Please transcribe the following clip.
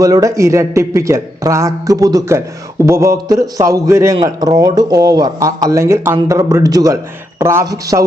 ഇരട്ടിപ്പിക്കൽ, track പുതുക്കൽ, ഉപഭോക്തൃ സൗകര്യങ്ങൾ, റോഡ് ഓവർ അല്ലെങ്കിൽ അണ്ടർ ബ്രിഡ്ജുകൾ, ട്രാഫിക്.